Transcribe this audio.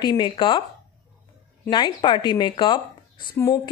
Makeup, night party makeup, smoky.